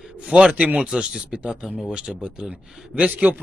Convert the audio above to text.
Foarte mult, să știți, pe tata meu ăștia bătrâni. Vezi că eu.